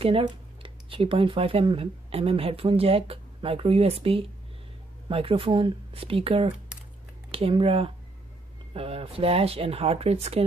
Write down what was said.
Scanner, 3.5 mm headphone jack, micro USB, microphone, speaker, camera, flash and heart rate scanner.